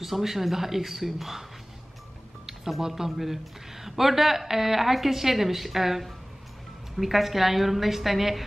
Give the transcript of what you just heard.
Susamışım ve daha ilk suyum. Sabahtan beri. Bu arada herkes şey demiş, birkaç gelen yorumda işte hani.